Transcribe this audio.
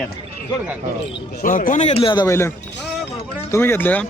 कोणी घेतले आता पहिले? तुम्ही घेतले का?